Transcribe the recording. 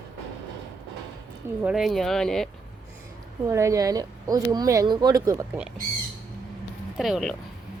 ഇവളെ ഞാൻ ഒരു ഉമ്മ അങ്ങ് കൊടുക്കും ഇവക്ക് ഞാൻ. ഇത്രയേ ഉള്ളൂ.